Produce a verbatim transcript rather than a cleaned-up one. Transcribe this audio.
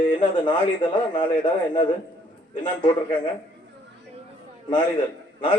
என்னது நாளிதழா நாளேடா என்னது என்னன்னு போட்டிருக்காங்க? நாளிதழ். நாளி.